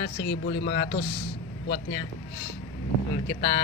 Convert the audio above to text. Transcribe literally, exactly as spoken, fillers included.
seribu lima ratus wattnya. Nah, kita